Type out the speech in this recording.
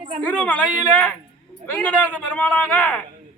திருமலையிலே Venkatesa பெருமாளாக.